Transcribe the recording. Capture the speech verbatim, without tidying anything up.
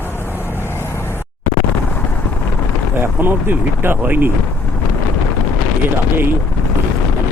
এখনও অবধি ভিড়টা হয়নি, এর আগেই।